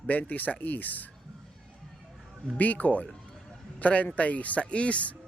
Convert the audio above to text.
26. Bicol, 36.